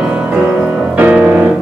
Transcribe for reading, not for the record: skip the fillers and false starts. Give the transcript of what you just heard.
(no speech)